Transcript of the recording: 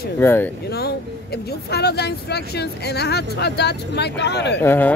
Right. You know, if you follow the instructions, and I have taught that to my daughter.